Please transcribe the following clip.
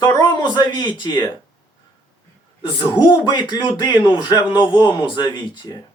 Старому Завіті згубить людину вже в Новому Завіті.